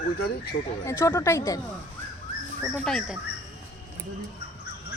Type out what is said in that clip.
ওইটারই ছোট। হ্যাঁ, ছোটোটাই দেন, ছোটোটাই দেন।